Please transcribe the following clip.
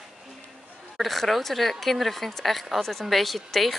Voor de grotere kinderen vind ik het eigenlijk altijd een beetje tegen.